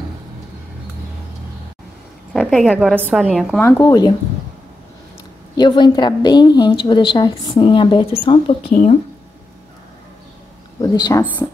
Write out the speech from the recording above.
Você vai pegar agora a sua linha com agulha. E eu vou entrar bem rente, vou deixar assim aberto só um pouquinho. Vou deixar assim.